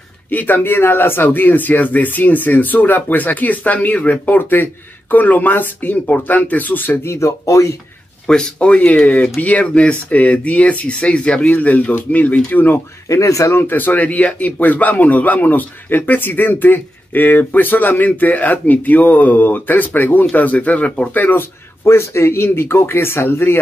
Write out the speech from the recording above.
Y también a las audiencias de Sin Censura. Pues aquí está mi reporte con lo más importante sucedido hoy. Pues hoy, viernes 16 de abril del 2021, en el Salón Tesorería. Y pues vámonos, vámonos. El presidente pues solamente admitió tres preguntas de tres reporteros, pues indicó que saldría.